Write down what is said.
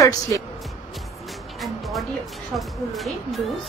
Shirt sleeve and body সবগুলোরই loose.